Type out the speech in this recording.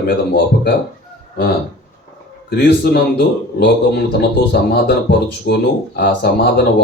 మీద మోపక క్రీస్తునందు లోకమును తనతో సమాధాన పరుచుకొను ఆ సమాధాన.